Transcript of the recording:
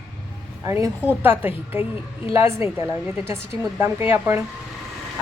आणि होतातही, काही इलाज नाही त्याला. म्हणजे त्याच्यासाठी मुद्दाम काही आपण.